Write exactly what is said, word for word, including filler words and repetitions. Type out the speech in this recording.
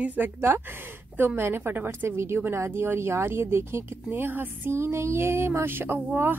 सकता, तो मैंने फटाफट से वीडियो बना दी। और यार ये देखें कितने हसीन है ये, माशाअल्लाह।